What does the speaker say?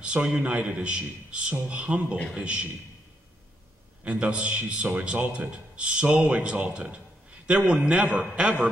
So united is she, so humble is she, and thus she's so exalted, so exalted. There will never, ever